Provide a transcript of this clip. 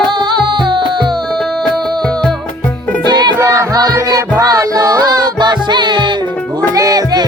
যে যাহারে ভালোবাসে ভুলে।